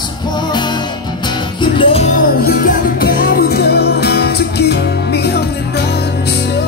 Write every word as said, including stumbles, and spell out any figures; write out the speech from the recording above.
Apart. You know you got the power, girl, to keep me holding on. So.